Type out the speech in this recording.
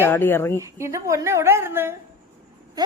ചാടി ഇറങ്ങി. എന്റെ പൊന്നെ എവിടെ ആയിരുന്നു?